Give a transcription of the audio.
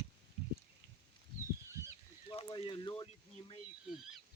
Плаває Льолік, німий кум.